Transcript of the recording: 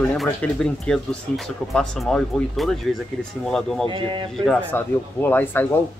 Eu lembro aquele brinquedo do Simpson que eu passo mal e vou ir todas as vezes, aquele simulador maldito, desgraçado. E eu vou lá e saio igual.